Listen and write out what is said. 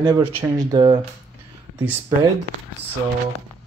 Never changed this bed, so.